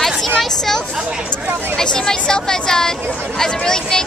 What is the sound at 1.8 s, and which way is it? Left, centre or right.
Speech, centre.